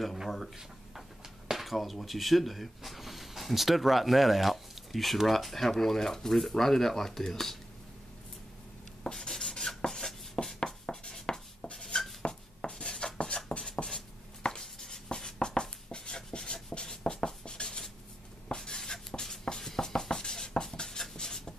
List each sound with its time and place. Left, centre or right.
1.5 s speech: centre
9.0 s a sound: centre
11.1 s writing: centre
11.7 s a sound: centre
13.5 s writing: centre
18.5 s music: centre